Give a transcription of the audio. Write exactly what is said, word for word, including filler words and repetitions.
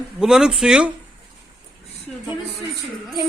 Bulanık suyu Temiz su için.